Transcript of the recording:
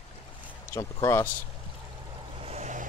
Jump across.